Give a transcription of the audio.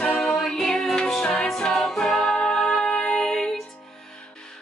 You shine so bright.